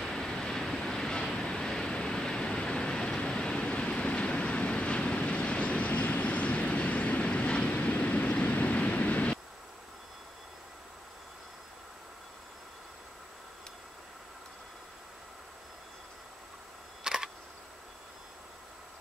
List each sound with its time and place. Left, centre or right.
0.0 s vehicle: centre
17.0 s camera: centre